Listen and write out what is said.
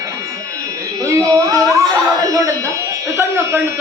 ಅಯ್ಯೋ ದೇವ್ರೇ, ನೋಡಲ್ಲ ನೋಡಲ್ಲ, ಕಣ್ಣು ಕಣ್ಣು.